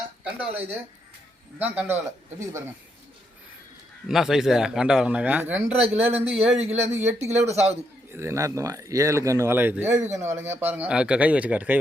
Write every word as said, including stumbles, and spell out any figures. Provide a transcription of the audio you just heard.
கண்ட வலை இது. இதுதான் கண்ட வலை. எப்படி இது பாருங்க. என்ன சைஸு கண்ட வலைனாக்கா? இது ரெண்டரை கிலோலேருந்து ஏழு கிலோலேருந்து எட்டு கிலோ கூட சாகுது. இது என்ன ஏழு கன்று வலை இது. ஏழு கண்ணு வலைங்க பாருங்க. ஆ, க- கை வச்சு காட்டு, கை.